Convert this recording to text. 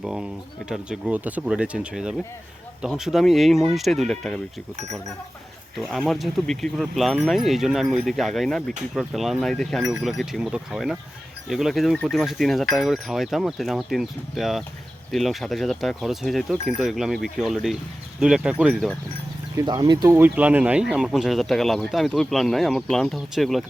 এবং এটার যে গ্রোথ আছে পুরোটাই চেঞ্জ হয়ে যাবে। তখন শুধু আমি এই মহিষটাই 2 লাখ টাকা বিক্রি করতে পারবো। তো আমার যেহেতু বিক্রি করার প্ল্যান নাই, এই জন্য আমি ওইদিকে আগাই না। বিক্রি করার প্ল্যান নাই দেখে আমি ওগুলোকে ঠিকমতো খাওয়াই না। এগুলোকে যদি আমি প্রতি মাসে 3000 টাকা করে খাওয়াইতাম, তাহলে আমার 3 3 লক্ষ 27,000 টাকা খরচ হয়ে যেত। কিন্তু এগুলো আমি বিক্রি অলরেডি 2 লাখ টাকা করে দিতে পারতাম। কিন্তু আমি তো ওই প্ল্যানে নাই, আমার 50,000 টাকা লাভ হইতো। আমি তো ওই প্ল্যান নাই। আমার প্ল্যানটা হচ্ছে এগুলোকে।